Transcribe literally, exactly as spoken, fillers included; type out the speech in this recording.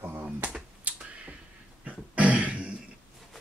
Um,